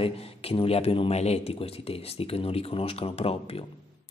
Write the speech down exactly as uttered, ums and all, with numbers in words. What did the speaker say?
Che non li abbiano mai letti questi testi, che non li conoscano proprio.